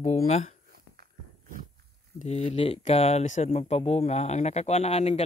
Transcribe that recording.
Bunga. Dili ka lisod magpabunga. Ang nakakuha na aning.